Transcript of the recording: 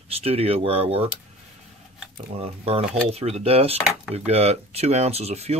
studio where I work. Don't want to burn a hole through the desk. We've got 2 ounces of fuel.